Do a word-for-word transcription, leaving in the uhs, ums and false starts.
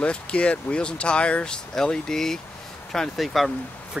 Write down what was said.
Lift kit, wheels and tires, L E D. I'm trying to think if I'm